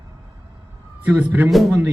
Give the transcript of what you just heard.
Цілеспрямований.